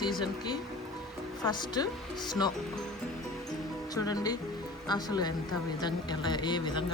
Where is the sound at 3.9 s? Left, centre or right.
Centre.